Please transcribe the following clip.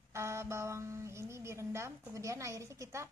Bawang ini direndam, kemudian airnya kita